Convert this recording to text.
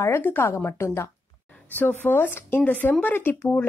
அழகுக்காக மட்டும்தான். So first இந்த செம்பருத்தி பூவில்